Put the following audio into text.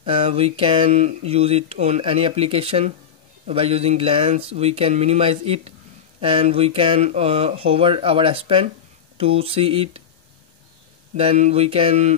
We can use it on any application. By using Glance, we can minimize it and we can hover our S Pen to see it. Then we can